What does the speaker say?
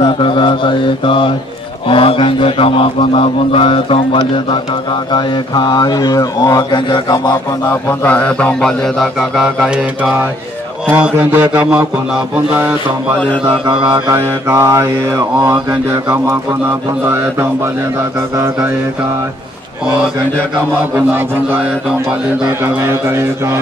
ཀ་ཀ་ཀ་ཡེ་ཀ། ཨོ་གན་ཇ་ཀ་མ་པ་ན་བུ་ཛ་ཡེ་དོམ་པ་ལི་ད་ཀ་ཀ་ཀ་ཡེ་ཁ་ཡེ། ཨོ་གན་ཇ་ཀ་མ་པ་ན་བུ་ཛ་ཡེ་དོམ་པ་ལི་ད་ཀ་ཀ་ཀ་ཡེ་ཀ། ཨོ་གན་ཇ་ཀ་མ་པ་ན་བུ་ཛ་ཡེ་དོམ་པ་ལི་ད་ཀ་ཀ་ཀ་ཡེ་ཀ་ཡེ། ཨོ་གན་ཇ་ཀ་མ་པ་ན་བུ་ཛ་ཡེ་དོམ་པ་ལི་ད་ཀ་ཀ་ཀ་ཡེ་ཀ། ཨོ་གན་ཇ་ཀ་མ་པ་ན་བུ་ཛ་ཡེ་དོམ་པ་ལི་ད་ཀ་ཀ་ཀ་ཡེ་ཀ།